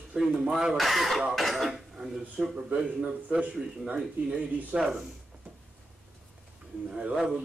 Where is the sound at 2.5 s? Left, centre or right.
Right.